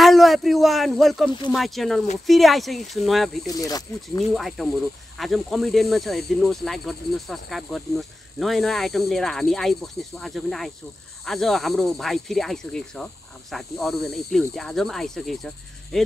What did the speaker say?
Hello everyone, welcome to my channel. म फेरि आइसकेको छु नयाँ भिडियो लिएर, कुछ न्यू आइटमहरू। आज पनि कमेडियनमा छ, हेरिदिनुहोस्, लाइक गरिदिनुहोस्, सब्सक्राइब गरिदिनुहोस्। नयाँ नयाँ आइटम लिएर हामी आइबस्नेछौँ। आज पनि आएछौँ। आज हाम्रो भाइ फेरि आइसकेको छ। अब साथी अरू बेला एक्लै हुन्थ्यो, आज पनि आइसकेको छ।